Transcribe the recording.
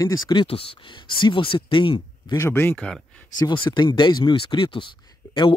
De inscritos. Se você tem, veja bem, cara, se você tem 10 mil inscritos, é o